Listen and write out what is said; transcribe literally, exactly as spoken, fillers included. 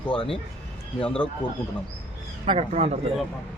కోవాలని మేమందరం కోరుకుంటున్నాం. కరెక్ట్ మాట్లాడతారు.